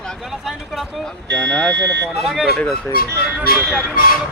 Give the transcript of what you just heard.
జన సైనికులకు, జనసేన పవన్ అలాగే ఇక్కడ ఉన్నటువంటి అభిమానులకు.